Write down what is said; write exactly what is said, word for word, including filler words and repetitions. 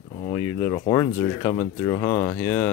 Oh, your little horns are coming through, huh? Yeah.